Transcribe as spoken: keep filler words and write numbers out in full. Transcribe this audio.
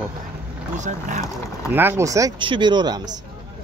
Bo'lsa naqd. Naqd bo'lsa tushib beraveramiz.